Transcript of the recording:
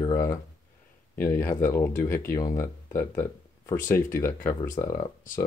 You have that little doohickey on that for safety that covers that up. So.